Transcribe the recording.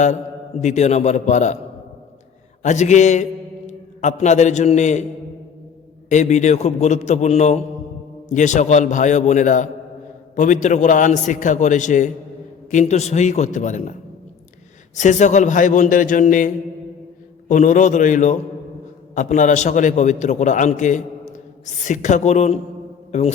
দ্বিতীয় নম্বর পারা। আজকে আপনাদের জন্যে এই ভিডিও খুব গুরুত্বপূর্ণ। যে সকল ভাই ও বোনেরা পবিত্র কোরআন শিক্ষা করেছে কিন্তু সহি করতে পারে না, সে সকল ভাই বোনদের জন্যে অনুরোধ রইল, আপনারা সকলে পবিত্র কোরআনকে শিক্ষা করুন এবং।